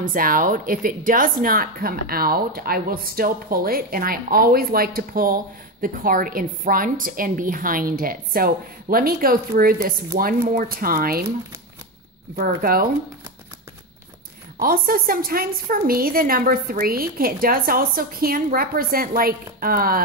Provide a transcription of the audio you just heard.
Out. If it does not come out, I will still pull it, and I always like to pull the card in front and behind it. So let me go through this one more time, Virgo. Also, sometimes for me, the number 3 does also can represent like